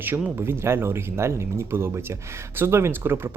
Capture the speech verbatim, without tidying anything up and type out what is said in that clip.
Чому? Бо він реально оригінальний, мені подобається. Все одно він скоро пропаде.